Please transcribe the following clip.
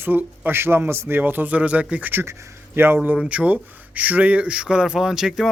Su aşılanmasın diye vatozlar, özellikle küçük yavruların çoğu. Şurayı şu kadar falan çektim.